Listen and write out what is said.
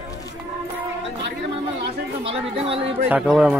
చక్కగా.